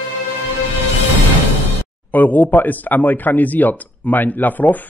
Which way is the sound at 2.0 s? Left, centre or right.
Left.